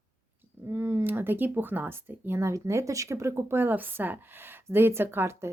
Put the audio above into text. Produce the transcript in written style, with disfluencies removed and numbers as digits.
Такий пухнастий. Я навіть ниточки прикупила, все. Здається, карти.